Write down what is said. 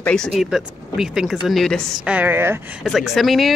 Basically, that we think is a nudist area. It's like semi-nude.